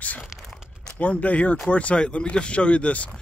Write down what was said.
Warm day here in Quartzsite. Let me just show you this.